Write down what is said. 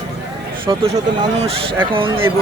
শত শত মানুষ এখন এই।